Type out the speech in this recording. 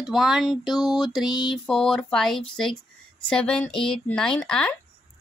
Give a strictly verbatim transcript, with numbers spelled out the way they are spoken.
One, two, three, four, five, six, seven, eight, nine and